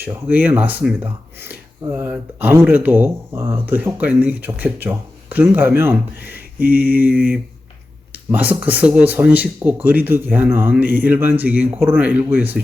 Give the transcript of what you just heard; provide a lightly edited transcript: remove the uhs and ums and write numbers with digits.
그게 낫습니다. 아무래도 더 효과 있는 게 좋겠죠. 그런가 하면 이 마스크 쓰고 손 씻고 거리두기 하는 이 일반적인 코로나19에서.